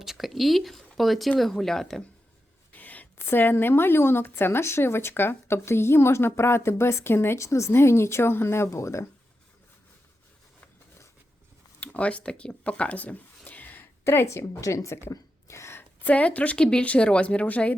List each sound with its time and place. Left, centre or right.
0.0 s speech: centre
2.7 s a sound: left
3.2 s speech: left
7.3 s speech: left
7.7 s speech: left
11.8 s speech: left
14.0 s a woman's voice: left
15.0 s a sound: left
16.0 s speech: left